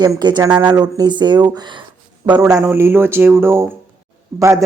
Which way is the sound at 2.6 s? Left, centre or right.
Right.